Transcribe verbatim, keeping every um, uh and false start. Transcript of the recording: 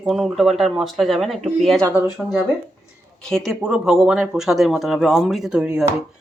কোনো উল্টোপাল্টার মশলা যাবে না, একটু পেঁয়াজ আদা রসুন যাবে। খেতে পুরো ভগবানের প্রসাদের মতন হবে, অমৃত তৈরি হবে।